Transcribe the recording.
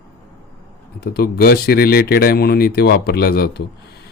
आता तो गशी रिलेटेड आहे म्हणून इथे वापरला जातो.